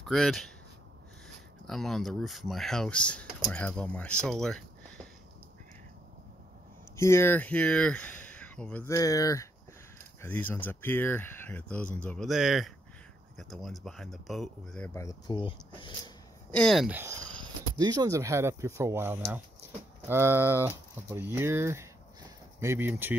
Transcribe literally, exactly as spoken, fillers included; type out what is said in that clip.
Grid. I'm on the roof of my house where I have all my solar. Here, here, over there. Got these ones up here. I got those ones over there. I got the ones behind the boat over there by the pool. And these ones I've had up here for a while now. Uh, about a year, maybe even two